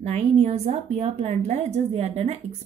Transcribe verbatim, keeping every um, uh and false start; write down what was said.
Nine இயர்ஸாக பியா பிளான்ட்ல just they are done.